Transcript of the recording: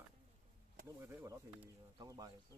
Nếu mà cái rễ của nó thì trong cái bài.